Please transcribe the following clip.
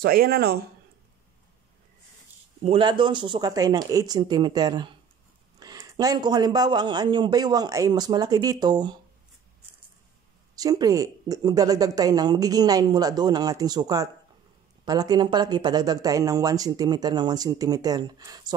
So, ayan ano. Mula doon, susukat tayo ng 8 cm. Ngayon, kung halimbawa ang anyong baywang ay mas malaki dito, siyempre, magdadagdag tayo ng magiging 9 mula doon ang ating sukat. Palaki ng palaki, padagdag tayo ng 1 cm ng 1 cm. So,